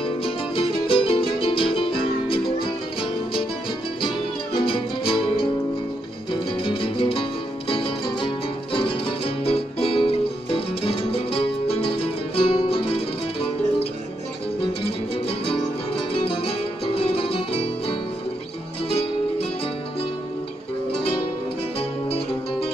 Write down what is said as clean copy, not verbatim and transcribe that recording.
(no speech)